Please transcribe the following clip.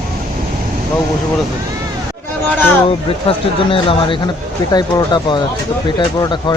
বাবু বসে পড়েছে। তো ব্রেকফাস্টের জন্য এলাম, আর এখানে পেটাই পরোটা পাওয়া যাচ্ছে। তো পেটাই পরোটা খাওয়ার।